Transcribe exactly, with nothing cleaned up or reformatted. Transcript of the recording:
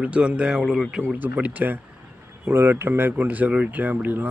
கொடுத்து வந்தேன், அவ்வளோ லட்சம் கொடுத்து படித்தேன், இவ்வளோ லட்சம் மேற்கொண்டு செலவழித்தேன் அப்படின்லாம்.